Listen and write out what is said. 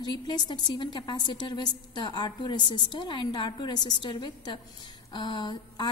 Replace that C1 capacitor with the R2 resistor and R2 resistor with R.